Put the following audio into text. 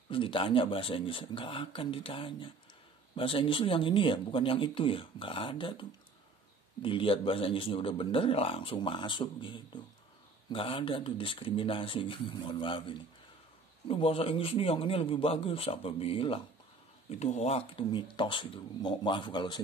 Terus ditanya bahasa Inggris, nggak akan ditanya. Bahasa Inggris itu yang ini ya, bukan yang itu ya. Nggak ada tuh. Dilihat bahasa Inggrisnya udah bener, ya langsung masuk gitu. Nggak ada tuh diskriminasi. Mohon maaf ini. Ini bahasa Inggris nih yang ini lebih bagus, siapa bilang? Itu hoak, itu mitos itu. Maaf kalau saya.